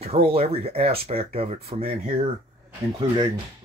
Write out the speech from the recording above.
Control every aspect of it from in here, including